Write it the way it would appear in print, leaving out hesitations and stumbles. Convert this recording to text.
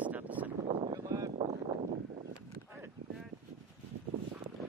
Stop the center. Good left. Good.